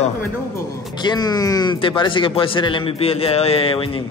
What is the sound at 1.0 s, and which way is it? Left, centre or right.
Speech, centre.